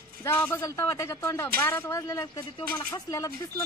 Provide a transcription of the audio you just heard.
जेव्हा बघल तेव्हा त्याच्या तोंडावर 12च वाजलेला, कधी तो मला हसलेला दिसला.